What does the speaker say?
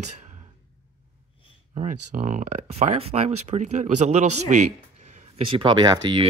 All right, so Firefly was pretty good. It was a little sweet. I guess you probably have to use.